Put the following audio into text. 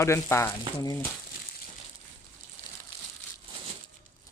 เดินป่าช่วงนี้นะ.